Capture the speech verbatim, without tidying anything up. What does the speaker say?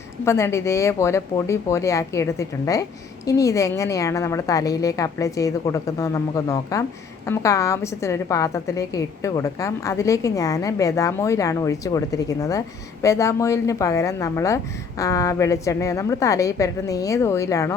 അപ്പം വേണ്ട ഇതേപോലെ പൊടി പോലെ ആക്കി എടുത്തിട്ടുണ്ട്. ഇനി ഇതെങ്ങനെയാണ് നമ്മുടെ തലയിലേക്ക് അപ്ലൈ ചെയ്ത് കൊടുക്കുന്നത് നമുക്ക് നോക്കാം. നമുക്ക് ആവശ്യത്തിനൊരു പാത്രത്തിലേക്ക് ഇട്ട് കൊടുക്കാം. അതിലേക്ക് ഞാൻ ബദാം ഓയിലാണ് ഒഴിച്ച് കൊടുത്തിരിക്കുന്നത്. ബദാം ഓയിലിന് പകരം നമ്മൾ വെളിച്ചെണ്ണയോ നമ്മൾ തലയിൽ പുരട്ടുന്ന ഏത് ഓയിലാണോ.